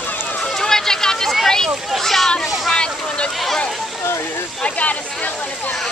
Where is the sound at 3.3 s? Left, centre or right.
Centre.